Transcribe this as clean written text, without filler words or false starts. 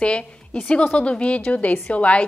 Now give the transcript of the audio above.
E se gostou do vídeo, deixe seu like.